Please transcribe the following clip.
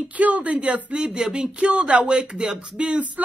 Killed in their sleep, they're being killed awake, they're being